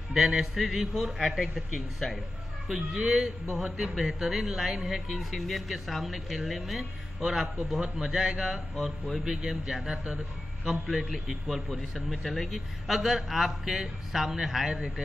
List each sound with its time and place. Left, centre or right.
0.1 s speech: centre